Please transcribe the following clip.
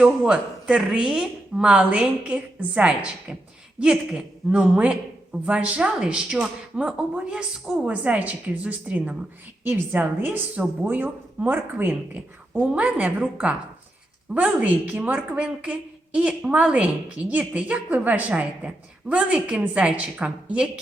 Всього три маленьких зайчики. Дітки, ну ми вважали, що ми обов'язково зайчиків зустрінемо, і взяли з собою морквинки. У мене в руках великі морквинки і маленькі. Діти, як ви вважаєте, великим зайчикам які